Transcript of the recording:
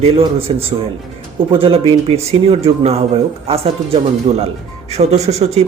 দেলোয়ার হোসেন সোহেল, উপজেলা বিএনপির সিনিয়র যুগ্ম আহ্বায়ক আসাদুজ্জামান দুলাল, সদস্য সচিব।